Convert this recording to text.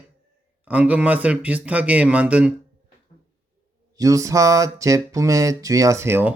앙금맛을 비슷하게 만든 유사 제품에 주의하세요.